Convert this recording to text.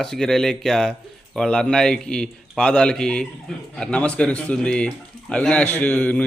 వాసుకి రేలేక్య వాళ్ళ అన్నయ్యకి పాదాలకి నమస్కరిస్తుంది. అవినాష్.